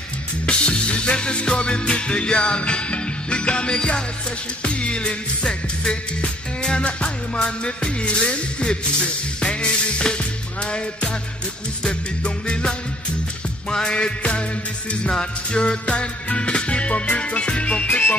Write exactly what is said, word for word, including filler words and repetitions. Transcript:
Me let me scrub it with me girl, because me girl say she feeling sexy, and I'm on me feeling tipsy. And this is my time, make we step it down the line. My time, this is not your time. Skip on Bristol, skip on, flip on.